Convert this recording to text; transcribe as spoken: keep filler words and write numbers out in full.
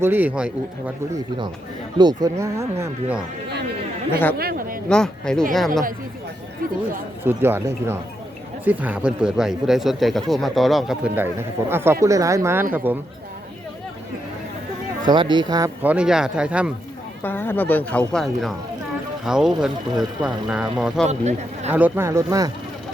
บุรีหอยอุทวัดบุรีพี่น้อง ลูกเพิ่นงามงามพี่น้อง นะครับ เนาะให้ลูกงามเนาะ สุดยอดเลยพี่น้อง สิบหาเพิ่นเปิดไว้ผู้ใดสนใจก็โทรมาต่อรองกับเพิ่นได้นะครับผมอ่ะขอบคุณหลายๆมานครับผม สวัสดีครับ ขออนุญาตถ่ายทำป้าดมาเบิ่งเขาควายพี่น้อง เขาเพิ่นเปิดกว้างหนาหมอท่องดีเอารถมารถมา